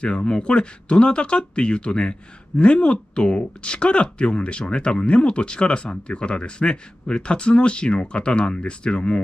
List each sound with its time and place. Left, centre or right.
0.0 s speech: left